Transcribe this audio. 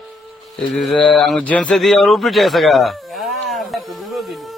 এই যে আমি জেমসে দিয়ে আবার উপরে গেছে গা। হ্যাঁ।